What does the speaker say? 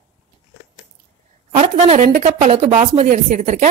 அடுத்ததான் நான் 2 கப் அளவுக்கு பாஸ்மதி அரிசி எடுத்திருக்கேன்.